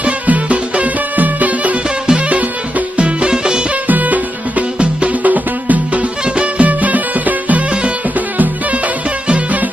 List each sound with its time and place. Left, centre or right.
0.0 s music: right
3.8 s music: right